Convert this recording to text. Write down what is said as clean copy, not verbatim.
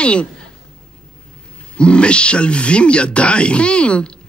משלבים ידיים? כן.